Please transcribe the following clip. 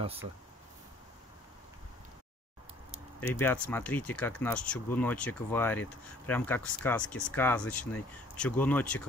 Мясо. Ребят, смотрите, как наш чугуночек варит. Прям как в сказке, сказочный. Чугуночек.